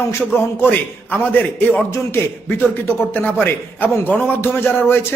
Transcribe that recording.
অংশগ্রহণ করে আমাদের এই অর্জনকে বিতর্কিত করতে না পারে এবং গণমাধ্যমে যারা রয়েছে।